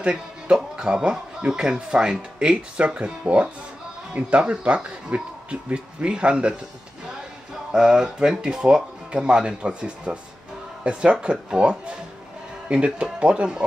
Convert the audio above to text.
The top cover you can find 8 circuit boards in double pack with 324 germanium transistors. A circuit board in the bottom.